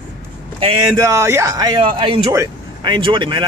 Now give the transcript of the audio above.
And yeah, I enjoyed it. I enjoyed it, man.